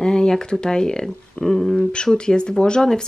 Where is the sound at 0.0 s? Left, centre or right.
Centre.